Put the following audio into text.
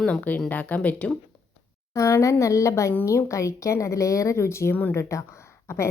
നമുക്ക് ഉണ്ടാക്കാൻ പറ്റും. കാണാൻ നല്ല ഭംഗിയും കഴിക്കാൻ അതിലേറെ രുചിയുമുണ്ട് കേട്ടോ. അപ്പോൾ.